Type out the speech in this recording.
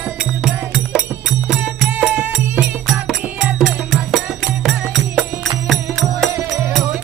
गई, मेरी तबीयत मचल गई।